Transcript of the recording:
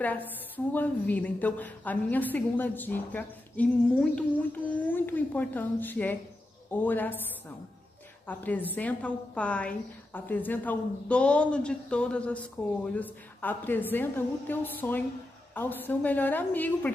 Para a sua vida. Então, a minha segunda dica, e muito, muito, muito importante, é oração. Apresenta ao Pai, apresenta ao dono de todas as coisas, apresenta o teu sonho ao seu melhor amigo, porque